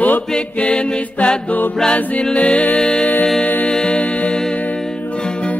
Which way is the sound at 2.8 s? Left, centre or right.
Left.